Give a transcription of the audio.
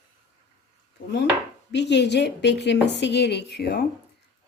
Bunun bir gece beklemesi gerekiyor.